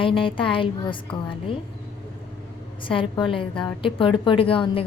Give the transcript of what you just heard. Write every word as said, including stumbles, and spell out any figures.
పైన అయితే ఆయిల్ పోసుకోవాలి. సరిపోలేదు కాబట్టి పొడి పొడిగా ఉంది.